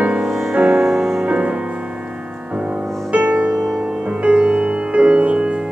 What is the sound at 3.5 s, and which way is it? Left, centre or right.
Music, centre.